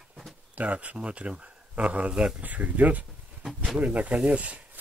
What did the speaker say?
Так, смотрим. Ага, запись идет. Ну и, наконец,